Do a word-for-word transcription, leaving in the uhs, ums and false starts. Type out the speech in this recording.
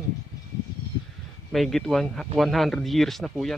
Mahigit one hundred years na po yan.